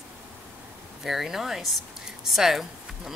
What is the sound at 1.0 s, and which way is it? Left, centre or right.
Speech, centre.